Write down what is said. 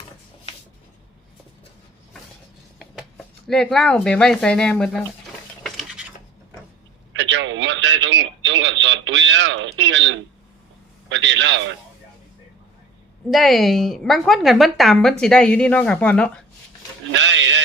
เลขเล่าไปไว้ใส่แน่หมดแล้ว พระเจ้ามาใส่ถุงกระสอบปุ๋ยแล้วเงินประเทศลาว ได้บางคนกันเบิ่นตามเบิ่นสิได้อยู่นี่เนาะค่ะพ่อเนาะ ได้